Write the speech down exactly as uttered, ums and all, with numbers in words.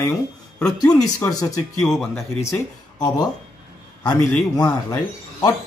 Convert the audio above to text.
र त्यो निष्कर्ष चाहिँ के हो भन्दाखेरि चाहिँ अब हामीले उहाँहरूलाई।